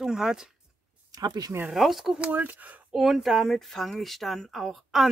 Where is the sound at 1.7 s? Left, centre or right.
Centre.